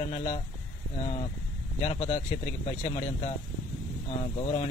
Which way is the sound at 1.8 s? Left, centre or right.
Left.